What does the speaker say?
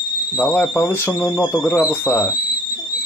Давай повышенную ноту градуса.